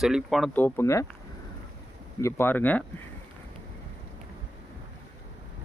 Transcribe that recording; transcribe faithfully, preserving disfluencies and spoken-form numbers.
செழிப்பான தோப்புங்க. இங்கே பாருங்கள்.